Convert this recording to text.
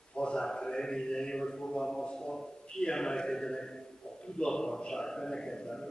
Hazánk reményei, ahogy fogalmazta, kiemelkedjenek a tudatlanság feneketlen.